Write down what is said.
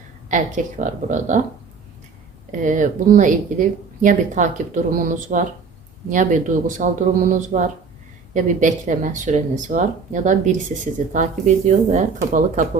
Erkek var burada. Bununla ilgili ya bir takip durumunuz var, ya bir duygusal durumunuz var, ya bir bekleme süreniz var, ya da birisi sizi takip ediyor ve kapalı kapı.